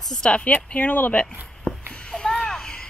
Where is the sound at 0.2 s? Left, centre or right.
Left.